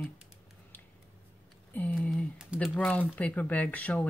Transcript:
The brown paper bag showing.